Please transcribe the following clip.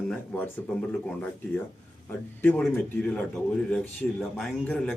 തന്നെ വാട്സപ്പ് നമ്പറിൽ കോൺടാക്ട് ചെയ്യുക. അടിപൊളി മെറ്റീരിയൽ ആട്ടോ, ഒരു രക്ഷയില്ല. ഭയങ്കര.